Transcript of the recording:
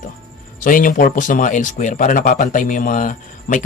So, yan yung purpose ng mga L square para napapantay mo yung mga may